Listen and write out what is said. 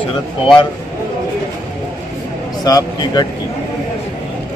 शरद पवार साहब की गट की।